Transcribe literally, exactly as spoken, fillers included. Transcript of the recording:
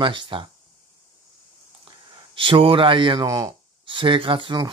ました。将来への生活の。